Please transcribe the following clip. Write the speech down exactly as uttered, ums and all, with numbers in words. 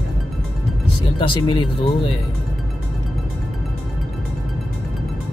Cierta similitud de,